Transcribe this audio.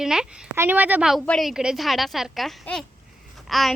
नाही. आणि माझा भाऊ पण आहे इकडे झाडासारखा. आणि.